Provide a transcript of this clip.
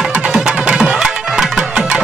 (no speech)